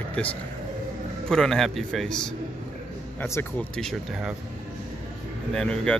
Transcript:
This, put on a happy face. That's a cool t-shirt to have. And then we've got